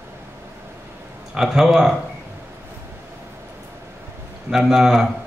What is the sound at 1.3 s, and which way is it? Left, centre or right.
Speech, centre.